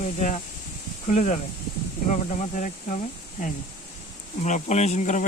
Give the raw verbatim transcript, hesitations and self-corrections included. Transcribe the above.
এটা খুলে যাবে, এই ব্যাপারটা মাথায় রাখতে হবে। এই যে আমরা পলিনেশন করার।